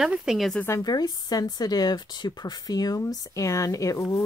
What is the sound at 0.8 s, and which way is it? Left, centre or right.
Speech, left.